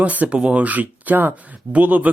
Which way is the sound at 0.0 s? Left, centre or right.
Right.